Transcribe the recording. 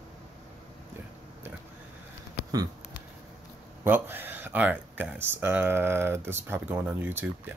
Yeah. Well, all right, guys. This is probably going on YouTube. Yeah.